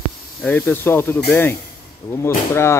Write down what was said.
E aí pessoal, tudo bem? Eu vou mostrar.